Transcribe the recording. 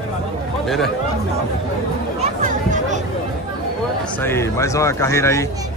Beira. Isso aí, mais uma carreira aí.